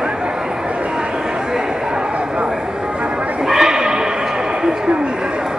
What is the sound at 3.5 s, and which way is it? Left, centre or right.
Horse, centre.